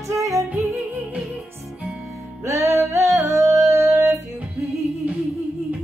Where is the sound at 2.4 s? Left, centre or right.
Right.